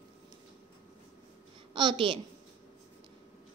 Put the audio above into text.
2点。